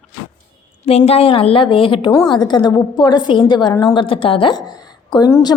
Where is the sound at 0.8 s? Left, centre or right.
Left.